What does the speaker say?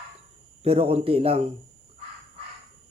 Pero konti lang.